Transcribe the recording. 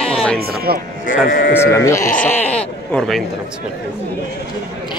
40 درهم، 1745 درهم تبارك الله.